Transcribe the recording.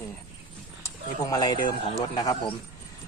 นี่พวงมาลัยเดิมของรถนะครับผม